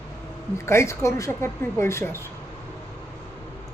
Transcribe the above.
मी काहीच करू शकत नाही पैसे असून.